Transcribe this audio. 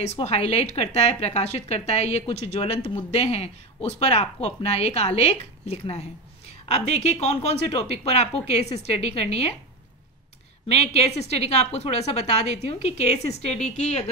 इसको हाईलाइट करता है, प्रकाशित करता है। ये कुछ ज्वलंत मुद्दे हैं, उस पर आपको अपना एक आलेख लिखना है। अब देखिए कौन कौन से टॉपिक पर आपको केस स्टडी करनी है। मैं केस स्टडी का आपको थोड़ा सा बता देती हूँ कि केस स्टडी की अगर